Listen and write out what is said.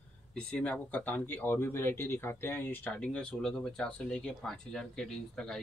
इसी में आपको कतान की और भी वैरायटी दिखाते हैं। ये स्टार्टिंग है 1650 से लेके 5000 के रेंज तक आएगी।